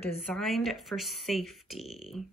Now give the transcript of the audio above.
Designed for safety.